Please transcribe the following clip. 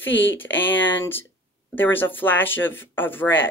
Feet, and there was a flash of red.